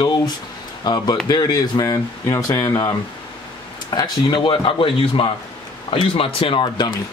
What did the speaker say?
Those, but there it is, man. You know what I'm saying? Actually, you know what? I'll go ahead and use my 10R dummy.